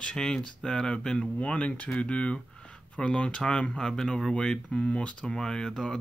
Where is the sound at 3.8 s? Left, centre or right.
Centre.